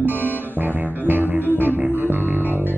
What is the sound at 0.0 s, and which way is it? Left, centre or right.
Music, right.